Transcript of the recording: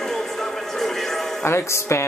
I like spam.